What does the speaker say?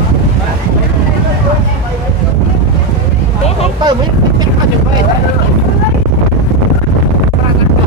ទៅវិញ។